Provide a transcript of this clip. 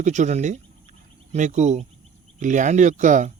చూడండి, మీకు ల్యాండ్ యొక్క.